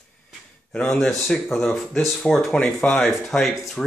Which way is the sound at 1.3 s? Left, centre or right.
Centre.